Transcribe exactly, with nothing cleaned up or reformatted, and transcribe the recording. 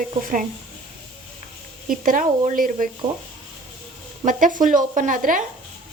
ಬೇಕು ಫ್ರೆಂಡ್, ಈ ಥರ ಹೋಳಿರಬೇಕು. ಮತ್ತು ಫುಲ್ ಓಪನ್ ಆದರೆ.